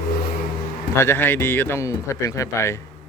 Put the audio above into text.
ถ้าจะให้ดีก็ต้องค่อยเป็นค่อยไป